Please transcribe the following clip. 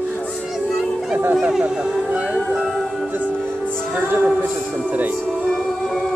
What is it? Just, they're different pictures from today.